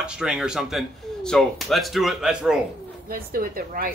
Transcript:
String or something. So let's do it. Let's roll. Let's do it the right